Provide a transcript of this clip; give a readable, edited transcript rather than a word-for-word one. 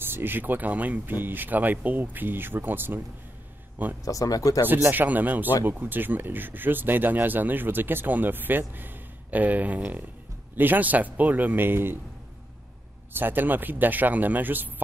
J'y crois quand même, puis je travaille pour, puis je veux continuer. Ouais. Ça ressemble à quoi ta C'est de l'acharnement aussi beaucoup. Tu sais, juste dans les dernières années, je veux dire, qu'est-ce qu'on a fait? Les gens le savent pas, là, mais ça a tellement pris d'acharnement, juste.